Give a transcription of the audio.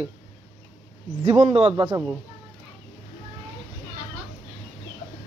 জীবন দেওয়াত বাঁচাবো।